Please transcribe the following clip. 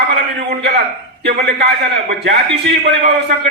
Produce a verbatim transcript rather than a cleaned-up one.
आम्हाला मी निघून गेला. ते म्हणले, काय झालं? मग ज्या दिवशी बळीबाबा संकट.